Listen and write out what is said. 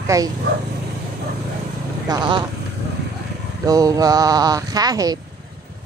Cây đó, đường khá hẹp.